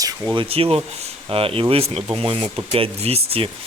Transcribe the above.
Улетіло. І лист ми, по-моєму, по 5200.